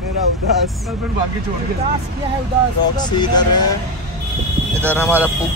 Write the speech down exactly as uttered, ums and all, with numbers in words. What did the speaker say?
मेरा उदास। गर्लफ्रेंड बाकी छोड़ के। उदास क्या है उदास? रॉक्सी इधर है, इधर हमारा।